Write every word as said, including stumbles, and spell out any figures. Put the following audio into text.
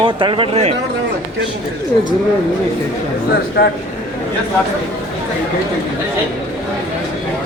ತಳ್ಬೇಡ್ರಿ. Start.